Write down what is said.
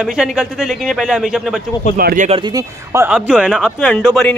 हमेशा निकलते थे, लेकिन ये पहले हमेशा अपने बच्चों को खुद मार दिया करती थी। और अब जो है ना, अब तो अंडों पर ही।